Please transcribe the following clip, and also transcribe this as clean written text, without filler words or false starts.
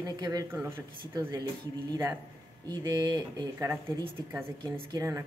Tiene que ver con los requisitos de elegibilidad y de características de quienes quieran.